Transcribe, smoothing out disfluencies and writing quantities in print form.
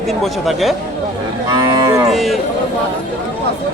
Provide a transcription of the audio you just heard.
দিন বসে থাকে, প্রতি।